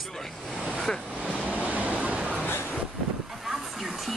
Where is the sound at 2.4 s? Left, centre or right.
Left.